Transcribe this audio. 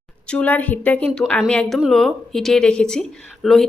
চুলার হিটটা কিন্তু আমি একদম লো হিটে রেখেছি। লো।